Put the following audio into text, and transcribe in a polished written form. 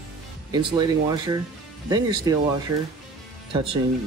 Insulating washer, then your steel washer, touching